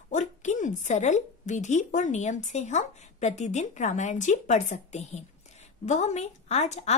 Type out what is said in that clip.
और किन सरल विधि और नियम से हम प्रतिदिन रामायण जी पढ़ सकते हैं, वह मैं आज आप।